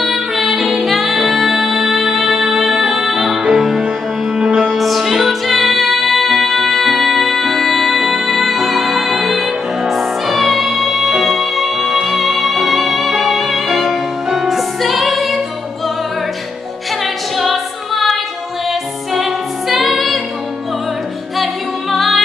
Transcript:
I'm ready now. Today, say the word, and I just might listen. Say the word, and you might.